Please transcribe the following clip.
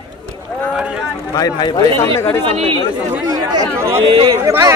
भाई भाई भाई सामने, गाड़ी सामने, गाड़ी सामने।